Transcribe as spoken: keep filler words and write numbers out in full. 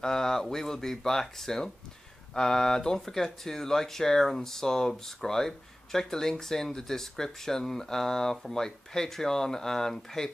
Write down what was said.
Uh, we will be back soon. Uh, don't forget to like, share and subscribe. Check the links in the description uh, for my Patreon and PayPal.